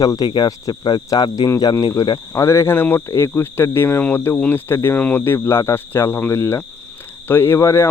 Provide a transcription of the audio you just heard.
থেকে আসছে, প্রায় 4 দিন জার্নি করে। আমাদের এখানে মোট 21টা ডিমের মধ্যে 19টা ডিমের মধ্যেই ব্লাড আসছে আলহামদুলিল্লাহ। তো এবারে।